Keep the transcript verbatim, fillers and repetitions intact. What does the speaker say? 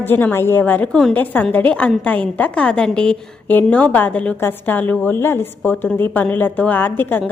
నిమజ్జనం అయ్యే వరకు ఉండే సందడి అంతా ఇంత కాదండి. ఎన్నో బాధలు, కష్టాలు, ఒళ్ళు అలసిపోతుంది పనులతో, ఆర్థికంగా.